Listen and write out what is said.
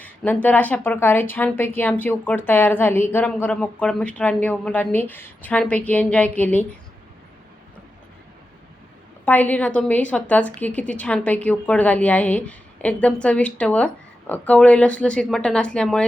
नंतर अशा प्रकारे छानपैकी आमची उकड तयार झाली. गरम गरम उकड मिस्टरांनी व मुलांनी छानपैकी एन्जॉय केली. पाहिली ना तुम्ही स्वतःच की किती छानपैकी उकड झाली आहे. एकदम चविष्ट व कवळे लसलसीत मटण असल्यामुळे.